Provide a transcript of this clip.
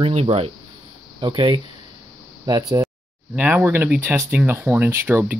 Extremely bright. Okay, that's it. Now we're going to be testing the horn and strobe